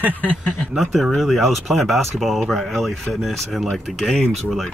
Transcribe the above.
Nothing really. I was playing basketball over at LA Fitness, and like the games were like